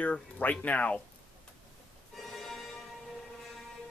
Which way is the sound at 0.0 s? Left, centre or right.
Left.